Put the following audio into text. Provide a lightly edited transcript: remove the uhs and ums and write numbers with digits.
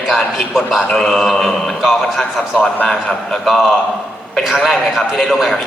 การพลิกบทบาท เออ มันก็ค่อนข้างซับซ้อนมากครับ แล้วก็เป็นครั้งแรกเลยครับที่ได้ร่วมงานกับพี่